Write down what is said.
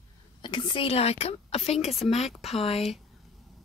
I can see like, I think it's a magpie.